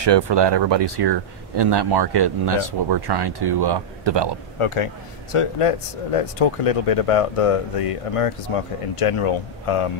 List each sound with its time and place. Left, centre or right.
0.0 s speech: right
4.6 s speech: left